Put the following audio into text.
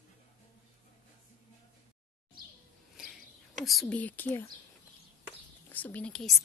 Vou subir aqui, ó. Subindo aqui a escada.